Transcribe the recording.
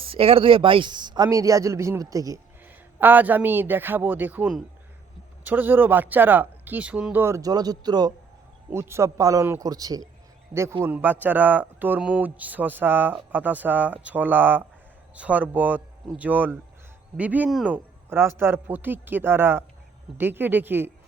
11/2/22। আমি রিয়াজুল বিষ্ণুপুর থেকে। আজ আমি দেখাবো, দেখুন ছোট ছোট বাচ্চারা কি সুন্দর জলছত্র উৎসব পালন করছে। দেখুন বাচ্চারা তরমুজ, শসা, বাতাসা, ছোলা, শরবত, জল, বিভিন্ন রাস্তার পথিককে তারা ডেকে ডেকে।